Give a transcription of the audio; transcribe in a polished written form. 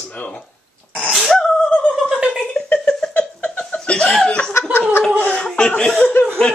Smell. Did you just...